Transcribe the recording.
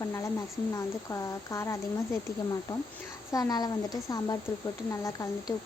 பண்ணால maximum நான் வந்து காரம் அதிகமாக சேர்த்திக்க மாட்டோம். ஸோ அதனால் வந்துட்டு சாம்பார் தூள் போட்டு நல்லா கலந்துட்டு.